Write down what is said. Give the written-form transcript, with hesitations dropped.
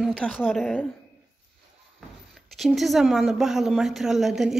Otaqları. Tikinti zamanı bahalı materiallardan.